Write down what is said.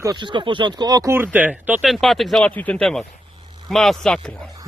Wszystko w porządku. O kurde, to ten patyk załatwił ten temat. Masakra.